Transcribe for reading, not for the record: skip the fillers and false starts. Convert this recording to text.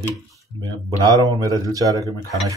मैं बना रहा हूँ और मेरा दिल चाह रहा है कि मैं खाना।